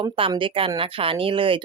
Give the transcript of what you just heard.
ส้มตำด้วยกันนะคะ นี่เลย